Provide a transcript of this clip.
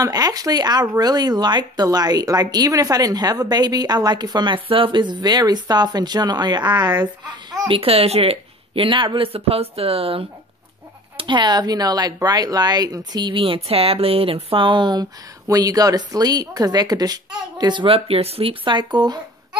Actually, I really like the light. Like, even if I didn't have a baby, I like it for myself. It's very soft and gentle on your eyes because you're not really supposed to have, you know, like bright light and TV and tablet and phone when you go to sleep, because that could disrupt your sleep cycle.